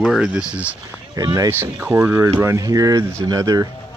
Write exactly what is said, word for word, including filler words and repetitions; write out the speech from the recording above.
This is a nice corduroy run here. There's another.